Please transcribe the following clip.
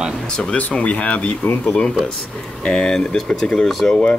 So for this one, we have the Oompa Loompas, and this particular Zoa